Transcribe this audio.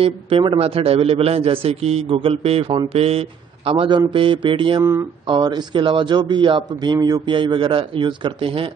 Payment method available हैं, जैसे कि गूगल पे, फ़ोन पे, अमेज़न पे, पेटीएम और इसके अलावा जो भी आप भीम UPI वगैरह यूज़ करते हैं।